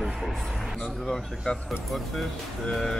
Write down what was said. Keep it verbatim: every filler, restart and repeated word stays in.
W Polsce. Nazywam się Kacper Koczysz.